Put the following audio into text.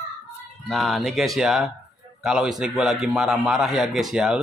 Nah, ini guys ya, kalau istri gue lagi marah-marah ya guys ya, lu.